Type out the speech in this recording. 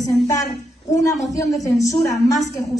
Presentar una moción de censura más que justificada.